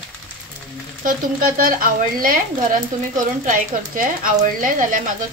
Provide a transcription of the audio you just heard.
So तुमकां जर आवडलें घरान तुमी करून ट्राय करचें, आवडलें जाल्यार म्हाजो।